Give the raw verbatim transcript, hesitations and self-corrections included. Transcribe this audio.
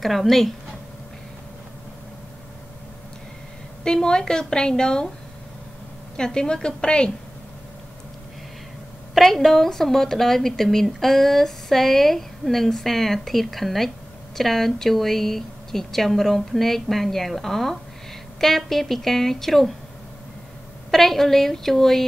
ក្រោមនេះ។ ទីមួយគឺប្រេងដូង។ ចា ទីមួយគឺប្រេងប្រេងដូងសម្បូរទៅដោយវីតាមីន E C និងសារធាតុខនិជច្រើន ជួយចិញ្ចឹមរោមភ្នែកបានយ៉ាងល្អ ការពារពីការជ្រុះ។ ប្រេងអូលីវជួយ